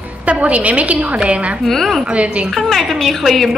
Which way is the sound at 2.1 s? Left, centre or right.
Right.